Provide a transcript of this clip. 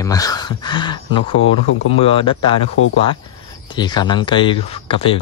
Mà nó khô, nó không có mưa, đất đai nó khô quá thì khả năng cây cà phê.